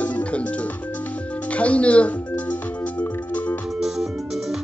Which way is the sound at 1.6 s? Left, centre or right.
Left.